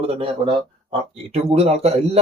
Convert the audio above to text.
തന്നെ ഏറ്റവും കൂടുതൽ ആൾക്കാർ എല്ലാ.